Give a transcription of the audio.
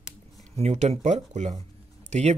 Newton पर coulomb. तो ये।